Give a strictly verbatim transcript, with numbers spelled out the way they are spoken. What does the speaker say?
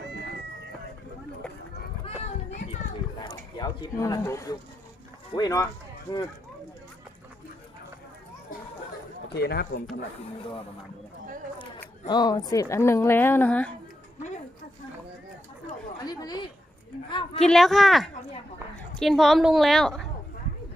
เดี๋ยวคลิปมันละจบอยู่ อุ้ยเนาะ โอเคนะครับผมสำหรับคลิปนี้ก็ประมาณนี้นะครับ อ๋อเสร็จอันหนึ่งแล้วนะคะ กินแล้วค่ะ กินพร้อมลุงแล้ว